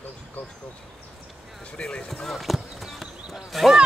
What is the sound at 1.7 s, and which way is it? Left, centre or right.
Speech, left.